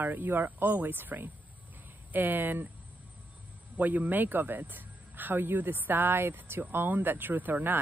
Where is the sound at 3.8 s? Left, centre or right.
Right.